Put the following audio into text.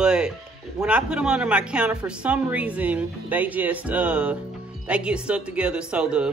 But when I put them under my counter, for some reason, they just, they get stuck together. So the